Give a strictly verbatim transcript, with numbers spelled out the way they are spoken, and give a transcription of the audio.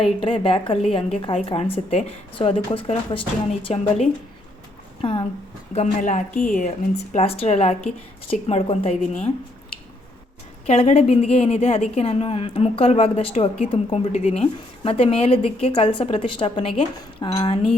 ಇಟ್ಟರೆ ಬ್ಯಾಕಲ್ಲಿ ಹಂಗೆ ಕಾಯಿ ಕಾಣಿಸುತ್ತೆ. ಸೊ ಅದಕ್ಕೋಸ್ಕರ ಫಸ್ಟ್ ನಾನು ಈ ಚೆಂಬಲ್ಲಿ ಗಮ್ಮೆಲ್ಲ ಹಾಕಿ, ಮೀನ್ಸ್ ಪ್ಲಾಸ್ಟರೆಲ್ಲ ಹಾಕಿ ಸ್ಟಿಕ್ ಮಾಡ್ಕೊತಾ ಇದ್ದೀನಿ. ಕೆಳಗಡೆ ಬಿಂದಿಗೆ ಏನಿದೆ ಅದಕ್ಕೆ ನಾನು ಮುಕ್ಕಾಲು ಭಾಗದಷ್ಟು ಅಕ್ಕಿ ತುಂಬ್ಕೊಂಡ್ಬಿಟ್ಟಿದ್ದೀನಿ. ಮತ್ತು ಮೇಲಿದ್ದಕ್ಕೆ ಕಲಸ ಪ್ರತಿಷ್ಠಾಪನೆಗೆ ನೀರು.